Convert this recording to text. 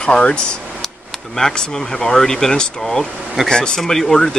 Cards. The maximum have already been installed. Okay. So somebody ordered the